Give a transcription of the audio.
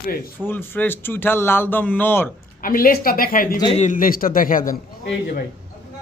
Full fresh চুইঠাল লালদম নর। আমি লেজটা দেখাই দিই ভাই। জি, লেজটা দেখা দেন। এই যে ভাই।